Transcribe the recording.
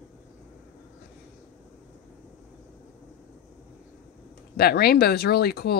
That rainbow is really cool.